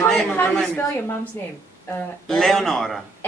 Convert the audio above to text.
How do you spell your mom's name? Leonora.